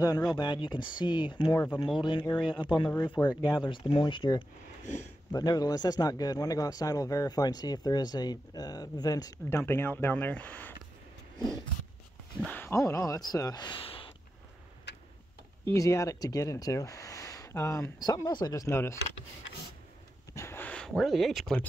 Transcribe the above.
Done real bad, you can see more of a molding area up on the roof where it gathers the moisture. But nevertheless, that's not good. When I go outside, I'll verify and see if there is a vent dumping out down there. All in all, that's a easy attic to get into. Something else I just noticed. Where are the H-clips?